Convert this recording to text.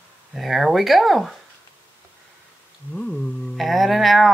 There we go. Ooh. Add an